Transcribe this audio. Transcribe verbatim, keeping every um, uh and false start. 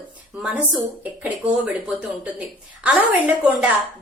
మనసు ఎక్కడికో వెళ్ళిపోతూ ఉంటుంది. అలా వెళ్లకుండా.